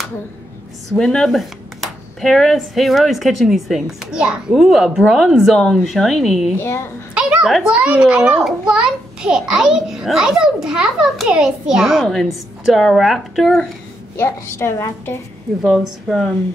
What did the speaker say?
Swinub. Paras. Hey, we're always catching these things. Yeah. Ooh, a Bronzong shiny. Yeah. I got one. Cool. I got one pair. I don't have a Paras yet. No, and Staraptor. Yeah, Staraptor. Evolves from